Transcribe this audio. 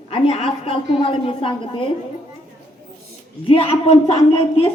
आणि आजकाल तुम्हाला मी सांगते, जे आपण चांगले ते.